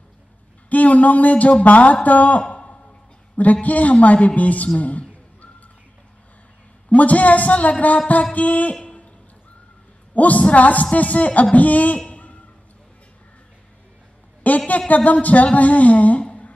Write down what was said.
कि उन्होंने जो बात रखी हमारे बीच में, मुझे ऐसा लग रहा था कि उस रास्ते से अभी एक एक कदम चल रहे हैं।